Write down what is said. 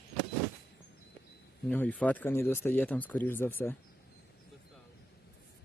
У нього і фатка не достає там, скоріш за все.